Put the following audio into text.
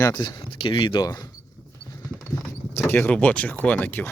Зняти таке відео таких робочих коників.